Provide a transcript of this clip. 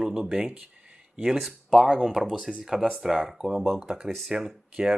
Nubank, e eles pagam para você se cadastrar. Como o banco está crescendo, quer